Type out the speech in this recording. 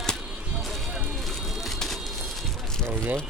এই যে।